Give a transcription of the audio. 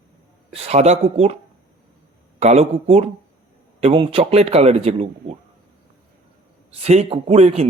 সাদা কুকুর, কালো কুকুর এবং চকলেট কালারের যেগুলো কুকুর, সেই কুকুরের কিন্তু।